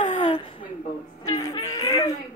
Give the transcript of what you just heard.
Swing boats tonight.